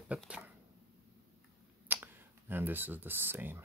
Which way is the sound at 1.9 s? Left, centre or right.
Right.